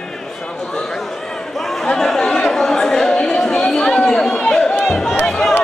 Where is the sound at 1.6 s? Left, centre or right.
Centre.